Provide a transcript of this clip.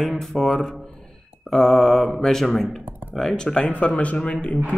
For measurement, right? So time for measurement includes